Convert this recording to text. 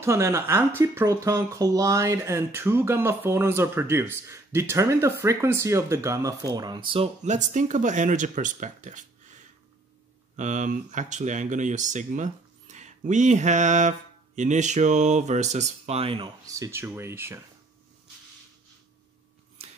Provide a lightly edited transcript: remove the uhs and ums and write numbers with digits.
And an antiproton collide and two gamma photons are produced. Determine the frequency of the gamma photon. So let's think about energy perspective. Actually, I'm going to use sigma. We have initial versus final situation.